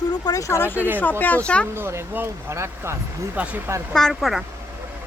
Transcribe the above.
শুরু করে সরাসরি শপে আসা। সুন্দর এবং ভরাট কাজ, দুই পাশে পার করা। পার করা।